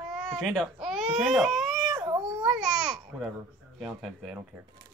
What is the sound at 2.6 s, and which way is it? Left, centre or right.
Speech, centre.